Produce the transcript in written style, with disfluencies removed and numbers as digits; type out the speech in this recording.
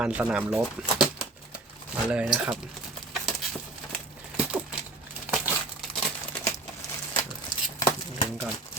สนามรบ มาเลยนะครับ ดึงก่อน